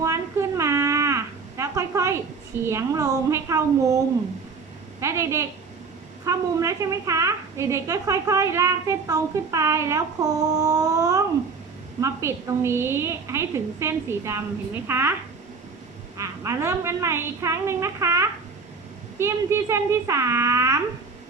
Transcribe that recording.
วนขึ้นมา แล้วค่อยๆเฉียงลงให้เข้ามุม และเด็กๆเข้ามุมแล้วใช่ไหมคะ เด็กๆก็ค่อยๆ ลากเส้นตรงขึ้นไปแล้วโค้ง มาปิดตรงนี้ให้ถึงเส้นสีดำเห็นไหมคะ มาเริ่มกันใหม่อีกครั้งหนึ่งนะคะ จิ้มที่เส้นที่3